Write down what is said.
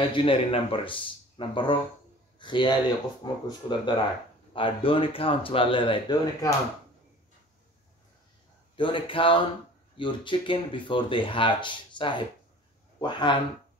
Imaginary numbers, nambaro khiyaaliya qofku markuu isku dardaraayo. Don't count baad leedahay. Don't count, don't count your chicken before they hatch. Saaxib, waxaan.